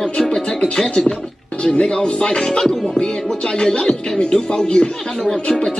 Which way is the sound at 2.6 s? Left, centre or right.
Centre.